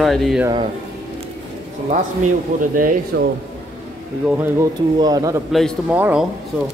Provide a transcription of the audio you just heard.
Try the last meal for the day, so we go to another place tomorrow. So.